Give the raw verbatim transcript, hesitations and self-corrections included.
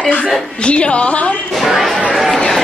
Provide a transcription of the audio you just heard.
Is it? Yeah.